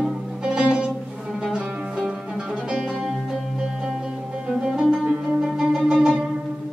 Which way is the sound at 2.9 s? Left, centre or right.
Centre.